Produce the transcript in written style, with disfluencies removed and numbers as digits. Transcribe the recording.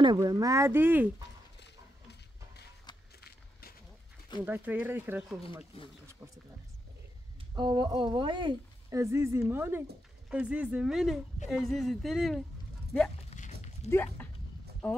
نبوه مادی. اون تو یه ریک رکو هم آوای عزیزی مانه، عزیز منه، عزیز دلی. بیا بیا.